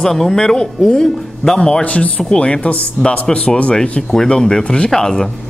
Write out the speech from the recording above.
Número 1 da morte de suculentas das pessoas aí que cuidam dentro de casa.